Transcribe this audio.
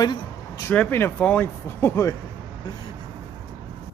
Tripping and falling forward.